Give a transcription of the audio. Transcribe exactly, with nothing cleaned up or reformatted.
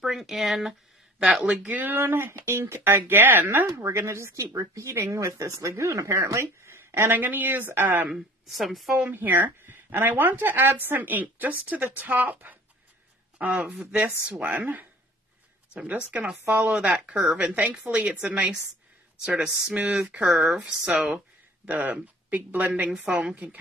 Bring in that Lagoon ink again. We're gonna just keep repeating with this Lagoon apparently. And I'm gonna use um, some foam here. And I want to add some ink just to the top of this one. So I'm just gonna follow that curve. And thankfully it's a nice sort of smooth curve, so the big blending foam can